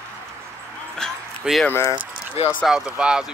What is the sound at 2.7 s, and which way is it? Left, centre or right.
Speech, centre.